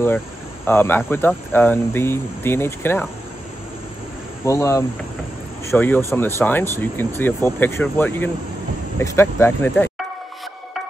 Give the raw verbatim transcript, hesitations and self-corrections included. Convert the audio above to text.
Um, aqueduct and the D and H Canal. We'll um, show you some of the signs so you can see a full picture of what you can expect back in the day.